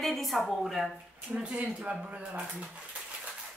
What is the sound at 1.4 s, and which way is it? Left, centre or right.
Speech, right.